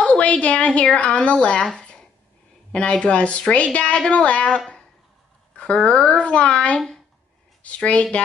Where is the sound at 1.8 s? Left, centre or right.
Centre.